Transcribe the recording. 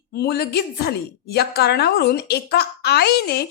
मुलगीच झाली या कारणावरून एका आईने.